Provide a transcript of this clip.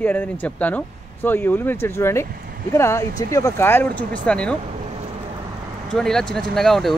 అనేది నేను చెప్తాను. సో ఈ ఉల్లిమిర్చి చెట్టు చూడండి, ఇక్కడ ఈ చెట్టు యొక్క కాయలు కూడా చూపిస్తాను నేను. చూడండి, ఇలా చిన్న చిన్నగా ఉంటాయి.